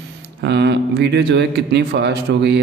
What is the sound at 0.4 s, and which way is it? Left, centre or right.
A man's voice, right.